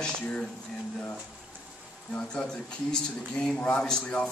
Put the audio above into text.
Year, and you know, I thought the keys to the game were obviously off.